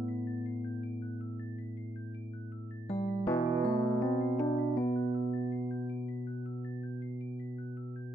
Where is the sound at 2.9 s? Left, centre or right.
Centre.